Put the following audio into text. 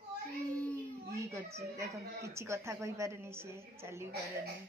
ଇ କରୁଛି। ଦେଖନ୍ତୁ, କିଛି କଥା କହିପାରେନି, ସିଏ ଚାଲି ପାରେନି।